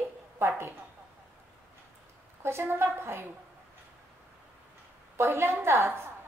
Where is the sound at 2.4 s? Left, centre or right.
Right.